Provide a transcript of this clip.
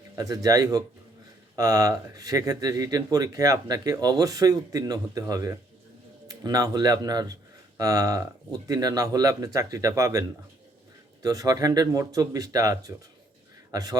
আচ্ছা, যাই হোক, সেক্ষেত্রে রিটেন পরীক্ষায় আপনাকে অবশ্যই উত্তীর্ণ হতে হবে, না হলে আপনার উত্তীর্ণ না হলে আপনি চাকরিটা পাবেন না। তো শর্ট হ্যান্ডের মোট 24টা আচর, আর।